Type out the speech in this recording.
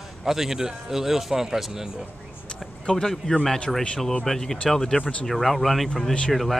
I think he did. It was fun practicing indoor. Colby, talk about your maturation a little bit. You can tell the difference in your route running from this year to last.